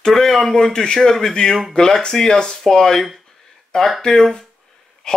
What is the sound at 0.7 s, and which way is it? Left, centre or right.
Speech, centre.